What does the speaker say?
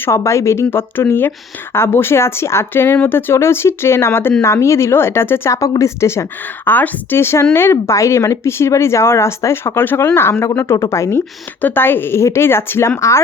সবাই বেডিংপত্র নিয়ে বসে আছি আর ট্রেনের মধ্যে চড়েওছি। ট্রেন আমাদের নামিয়ে দিল। এটা হচ্ছে চাপাগুড়ি স্টেশন। আর স্টেশনের বাইরে মানে পিসির বাড়ি যাওয়ার রাস্তায় সকাল সকাল না আমরা কোনো টোটো পাইনি, তো তাই হেঁটেই যাচ্ছিলাম। আর